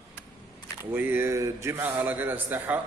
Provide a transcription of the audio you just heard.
وتجي معاها la graisse تاعها.